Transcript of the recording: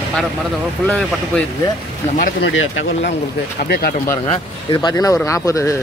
மரத்தை ஃபுல்லாகவே பட்டு போயிருக்கு. இந்த மரத்தினுடைய தகவல்லாம் உங்களுக்கு அப்படியே காட்டும் பாருங்கள். இது பார்த்தீங்கன்னா ஒரு 40